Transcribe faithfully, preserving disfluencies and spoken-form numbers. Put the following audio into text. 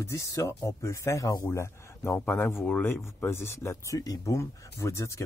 Vous dis ça, on peut le faire en roulant. Donc, pendant que vous roulez, vous pesez là-dessus et boum, vous dites ce que